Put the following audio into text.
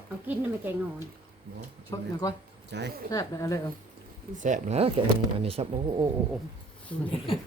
เอากินนะไม่แกงงอน บ่ ชดนะก็ ใช่ แซ่บเลยอะไรเออ แซ่บนะแกงอันนี้ครับโอ้โหโอ้โอ้โอ้